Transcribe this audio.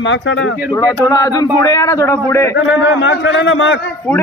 थोडा थोडा अजून पुढे या ना, थोडा पुढे. मार्क काढा ना, मार्क. पुढे.